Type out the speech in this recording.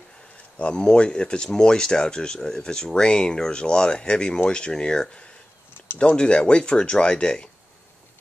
If it's moist out, if it's rained or there's a lot of heavy moisture in the air, don't do that. Wait for a dry day.